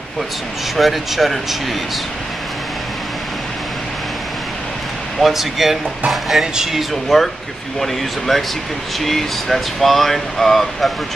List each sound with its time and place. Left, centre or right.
0.7 s speech: centre
5.2 s speech: centre
6.4 s speech: centre
6.7 s speech: centre